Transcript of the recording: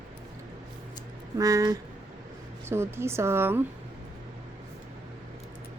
มา สูตรที่สอง